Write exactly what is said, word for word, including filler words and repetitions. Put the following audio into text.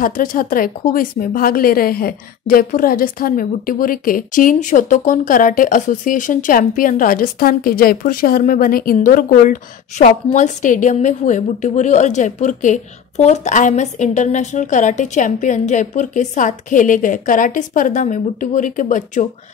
छात्र छात्राएं खूब इसमें भाग ले रहे हैं। जयपुर राजस्थान में बुटीबोरी के चीन Shotokan karate association champion Rajasthan के जयपुर शहर में बने Indore gold shop mall stadium में हुए बुटीबोरी और जयपुर के fourth I M S international karate champion Jaipur के साथ खेले गए। कराटे स्पर्धा में बुटीबोरी के बच्चों।